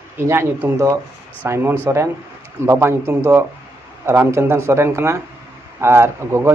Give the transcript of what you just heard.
ᱤᱧᱟᱹᱜ ᱧᱩᱛᱩᱢ ᱫᱚ ᱥᱟᱭᱢᱚᱱ ᱥᱚᱨᱮᱱ, ᱵᱟᱵᱟ ᱧᱩᱛᱩᱢ ᱫᱚ ᱨᱟᱢᱪᱚᱸᱫᱽᱨᱚ ᱥᱚᱨᱮᱱ ᱠᱟᱱᱟ ᱟᱨ ᱜᱚᱜᱚ।